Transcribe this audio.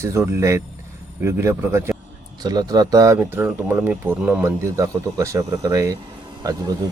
जोडलेले आहेत वेगवेगळ्या प्रकारचे. चला तर आता मित्रांनो, तुम्हाला मी पूर्ण मंदिर दाखवतो कशा प्रकारे आहे. आजूबाजू.